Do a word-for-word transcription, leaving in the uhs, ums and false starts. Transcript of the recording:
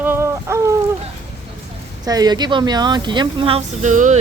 아우. 자, 여기 보면 기념품 하우스도.